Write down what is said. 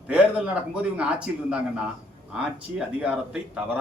தேர்தல் நடக்கும்போது இவங்க ஆட்சியில் இருந்தாங்கன்னா ஆட்சி அதிகாரத்தை தவறாக.